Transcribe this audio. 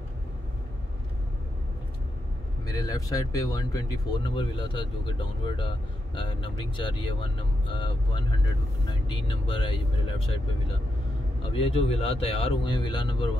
मेरे left side पे 124 number villa था जो कि डाउनवर्ड नंबरिंग चल रही है, 119 नंबर है ये मेरे लेफ़्ट साइड पे विला। अब ये जो विला तैयार हुए हैं, विला नंबर।